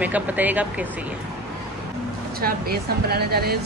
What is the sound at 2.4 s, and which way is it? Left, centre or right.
A woman's voice, right.